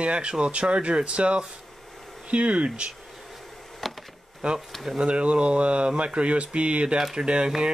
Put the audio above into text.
The actual charger itself, huge. Oh, got another little micro USB adapter down here.